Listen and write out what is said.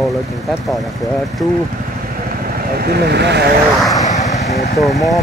Lawv tseem tab tom nyuam qhuav rub tib neeg nyob hauv, raug mob.